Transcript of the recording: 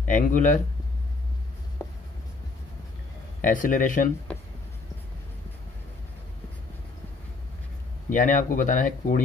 Angular acceleration, यानी आपको बताना है कोणीय।